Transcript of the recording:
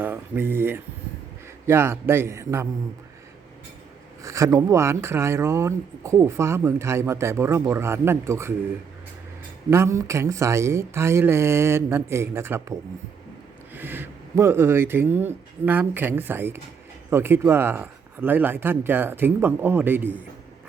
มี ญาติได้นำ ขนมหวานคลายร้อนคู่ฟ้าเมืองไทยมาแต่โบราณโบราณนั่นก็คือ น้ำแข็งใสไทยแลนด์นั่นเองนะครับผม เมื่อเอ่ยถึงน้ำแข็งใส ก็คิดว่าหลาย ๆ ท่านจะถึงบางอ้อได้ดี